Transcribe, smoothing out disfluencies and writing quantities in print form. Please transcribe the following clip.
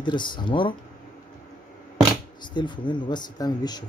يدرس عمارة تستلفه منه بس تعمل بيه الشغل.